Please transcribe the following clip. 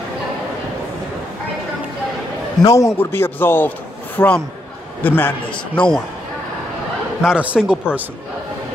No one would be absolved from the madness. No one. Not a single person.